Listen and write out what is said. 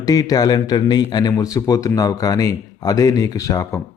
టాలెంటెడ్ని అని మురిసిపోతున్నావు, కానీ అదే నీకు శాపం.